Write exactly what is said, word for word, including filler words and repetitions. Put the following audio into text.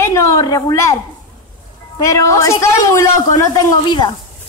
Bueno, regular. Pero estoy muy loco, no tengo vida.